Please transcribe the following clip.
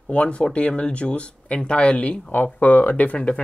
140 ml juice entirely of different